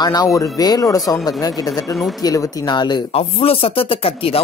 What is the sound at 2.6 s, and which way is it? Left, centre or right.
Speech, left.